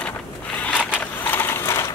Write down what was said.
(no speech)